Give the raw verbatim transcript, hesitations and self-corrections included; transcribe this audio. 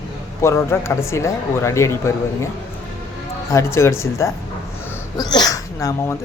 பரோட்டா கடைசியில் ஒரு அடி அடிப்பார் பாருங்க. அடித்த கடைசியில் தான் நாம் வந்து.